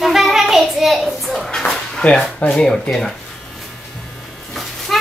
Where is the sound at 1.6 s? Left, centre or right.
Centre.